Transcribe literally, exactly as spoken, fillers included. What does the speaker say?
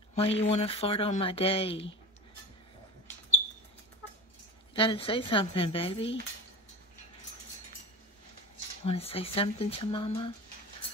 Why you wanna fart on my day? You gotta say something, baby. You wanna say something to Mama?